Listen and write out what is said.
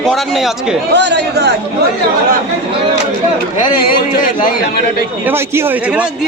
করার নেই আজকে। এ ভাই, কি হয়েছে?